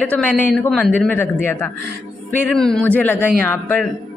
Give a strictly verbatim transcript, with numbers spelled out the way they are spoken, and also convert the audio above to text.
तो मैंने इनको मंदिर में रख दिया था, फिर मुझे लगा यहाँ पर।